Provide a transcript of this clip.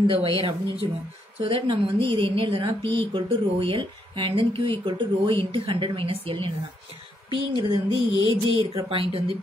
இந்த ஒயர் அப்படின்னு சொல்லுவோம். ஸோ that நம்ம வந்து இது என்ன எழுதலாம்? P equal to rho L and then Q equal to rho into 100 minus L எழுதலாம். பிங்கிறது வந்து ஏஜே இருக்கிற பாயிண்ட் வந்து.